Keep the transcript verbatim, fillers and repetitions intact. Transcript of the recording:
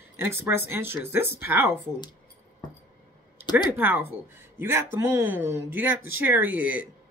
And express interest. This is powerful. Very powerful. You got the moon. You got the chariot.